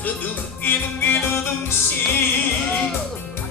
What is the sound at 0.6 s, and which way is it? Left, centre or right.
Music, left.